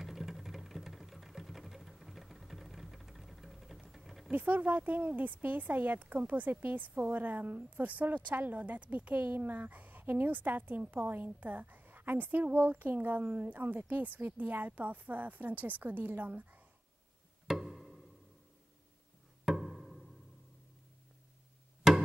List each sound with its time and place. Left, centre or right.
0.0 s sewing machine: centre
4.3 s speech: right
17.5 s music: centre
19.4 s music: centre